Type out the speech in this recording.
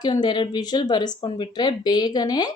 ಒಂದೆರಡು ವಿಷಲ್ ಬರೆಸ್ಕೊಂಡ್ಬಿಟ್ರೆ ಬೇಗನೆ.